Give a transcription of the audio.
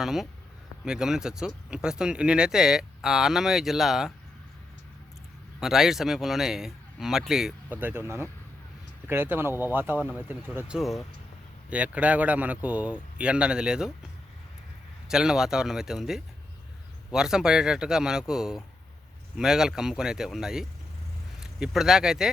మీరు గమనించవచ్చు. ప్రస్తుతం నేనైతే ఆ అన్నమయ్య జిల్లా మన రాయుడు సమీపంలోనే మట్లి వద్ద అయితే ఉన్నాను. ఇక్కడైతే మన వాతావరణం అయితే మీరు చూడొచ్చు, ఎక్కడా కూడా మనకు ఎండ అనేది లేదు, చల్లని వాతావరణం అయితే ఉంది. వర్షం పడేటట్టుగా మనకు మేఘాలు కమ్ముకొని అయితే ఉన్నాయి. ఇప్పటిదాకైతే.